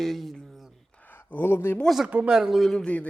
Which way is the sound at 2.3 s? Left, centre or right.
Centre.